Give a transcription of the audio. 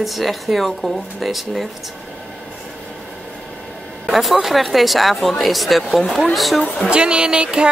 Dit is echt heel cool, deze lift. Mijn voorgerecht deze avond is de pompoensoep. Jenny en ik